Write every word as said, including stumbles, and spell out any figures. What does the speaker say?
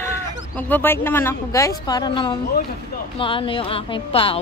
Magbabike naman ako, guys, para naman maano yung aking pao.